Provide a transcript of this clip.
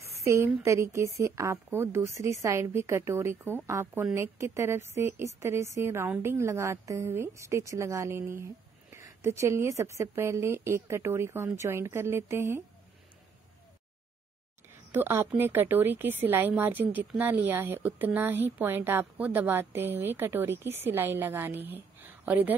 Same तरीके से आपको दूसरी साइड भी कटोरी को आपको नेक की तरफ से इस तरह से राउंडिंग लगाते हुए स्टिच लगा लेनी है। तो चलिए सबसे पहले एक कटोरी को हम ज्वाइंट कर लेते हैं। तो आपने कटोरी की सिलाई मार्जिन जितना लिया है उतना ही पॉइंट आपको दबाते हुए कटोरी की सिलाई लगानी है। और इधर।